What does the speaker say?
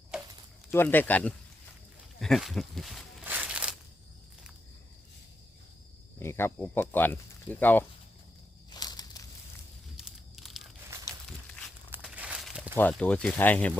ส่วนแต่กัน นี่ครับ อุปกรณ์คือเก่า พ่อตัวสิท้ายให้